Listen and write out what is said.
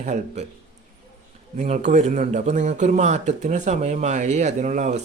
Help നിങ്ങൾക്ക് വരുന്നുണ്ട്. അപ്പോൾ നിങ്ങൾക്കൊരു മാറ്റത്തിന് സമയമായി, അതിനുള്ള.